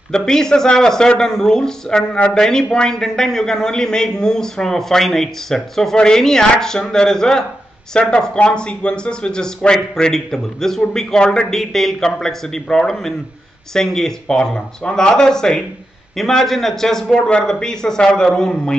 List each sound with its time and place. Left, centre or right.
0.1 s a man's voice: centre
11.5 s a man's voice: centre